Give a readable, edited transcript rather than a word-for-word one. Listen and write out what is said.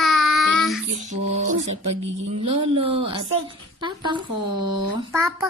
Thank you po sa pagiging lolo at papa ko. Papa.